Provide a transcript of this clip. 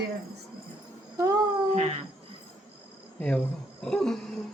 हो. हे बघा.